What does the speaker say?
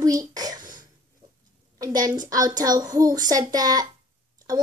Week. And then I'll tell who said that.